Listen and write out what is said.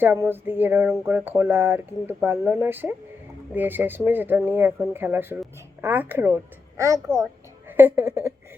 চামচ দিয়ে এরকম করে খোলা, আর কিন্তু পারলো না সে। দিয়ে শেষমেশ এটা নিয়ে এখন খেলা শুরু। আখরোট। আগট।